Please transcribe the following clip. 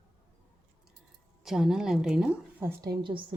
Channel ఎవరైనా first time చూస్తున్న.